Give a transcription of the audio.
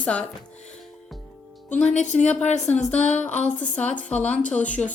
Saat. Bunların hepsini yaparsanız da 6 saat falan çalışıyorsunuz.